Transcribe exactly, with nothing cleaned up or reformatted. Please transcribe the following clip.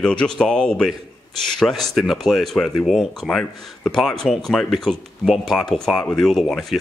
It'll just all be stressed in the place where they won't come out. The pipes won't come out because one pipe will fight with the other one. If you